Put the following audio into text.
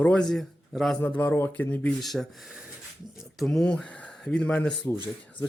Дорозі раз на 2 роки, не більше. Тому він в мене служить.